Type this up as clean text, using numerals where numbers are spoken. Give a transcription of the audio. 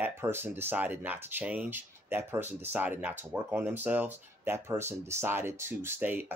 That person decided not to change. That person decided not to work on themselves. That person decided to stay